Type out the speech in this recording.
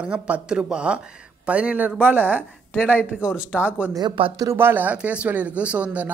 பாருங்கள், 10 ரூபா 17 ரூபாயில் ட்ரேட் ஆகிட்டு இருக்க ஒரு ஸ்டாக் வந்து 10 ரூபாயில் ஃபேஸ் வேல்யூ இருக்குது. ஸோ இந்த